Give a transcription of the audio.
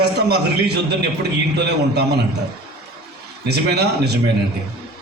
చేస్తాం, మాకు రిలీజ్ వద్దని ఎప్పటికీ ఇంట్లోనే ఉంటామని అంటారు. నిజమేనా? నిజమేనండి.